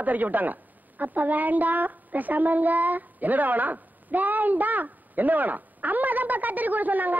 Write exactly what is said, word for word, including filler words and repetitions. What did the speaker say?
காத்தடிக்க விட்டாங்க. அப்ப வேண்டாம், பேசாம இருங்க. என்னடா வேணாம்? வேண்டாம். என்ன வேணாம்? அம்மா தான் காத்தடிக்க கூட சொன்னாங்க.